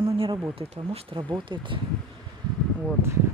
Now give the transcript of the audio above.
Оно не работает, а может работает. Вот.